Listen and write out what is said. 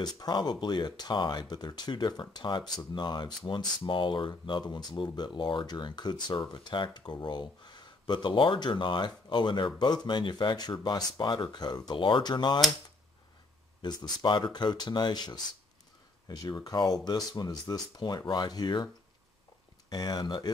Is probably a tie, but they're two different types of knives. One's smaller, another one's a little bit larger and could serve a tactical role. But the larger knife, oh, and they're both manufactured by Spyderco. The larger knife is the Spyderco Tenacious. As you recall, this one is this point right here, and